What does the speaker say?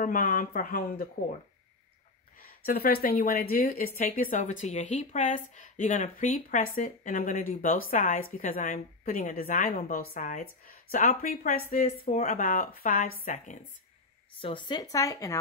Mom for home decor. So the first thing you want to do is take this over to your heat press. You're going to pre-press it, and I'm going to do both sides because I'm putting a design on both sides. So I'll pre-press this for about 5 seconds. So sit tight and I'll